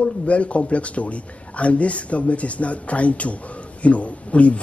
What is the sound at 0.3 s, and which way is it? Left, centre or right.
Speech, left.